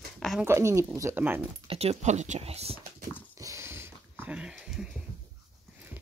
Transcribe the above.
I haven't got any nibbles at the moment. I do apologise. So.